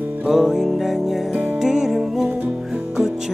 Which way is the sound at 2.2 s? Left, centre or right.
Right.